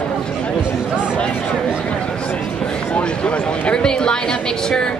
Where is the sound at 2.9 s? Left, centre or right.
Left.